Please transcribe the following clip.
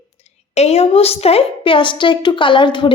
এই অবস্থায় পেঁয়াজটা একটু কালার ধরে।